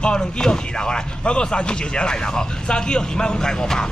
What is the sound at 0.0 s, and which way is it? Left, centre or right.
Speech, left.